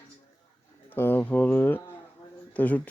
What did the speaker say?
তারপরে 63।